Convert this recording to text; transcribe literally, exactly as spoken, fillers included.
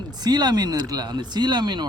சீலா மீன் இருக்குல்ல, அந்த சீலா மீனோட.